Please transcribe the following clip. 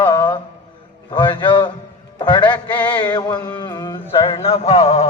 ध्वज फडके उंच नभा.